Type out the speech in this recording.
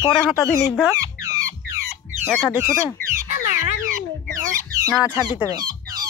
পরে হাতা দিয়ে নিতে ধর, এক হাতে ছোটে না ছাড় দিতে হবে।